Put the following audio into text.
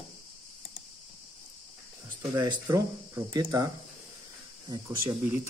Tasto destro, proprietà, ecco, si abilita.